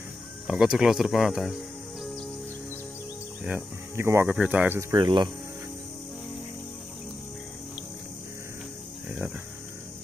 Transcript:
Don't go too close to the pond, Titus. Yeah, you can walk up here, Titus. It's pretty low. Yeah.